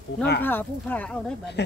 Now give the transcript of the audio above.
ນອນຜ້າ ປູຜ້າເອົາໄດ້ບັດນີ້.